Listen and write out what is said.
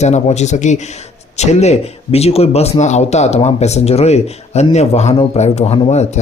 ન પહોંચી શકી. છેલ્લે બીજી કોઈ બસ ન આવતા તમામ પેસેન્જરોએ અન્ય વાહનો, પ્રાઇવેટ વાહનોમાં.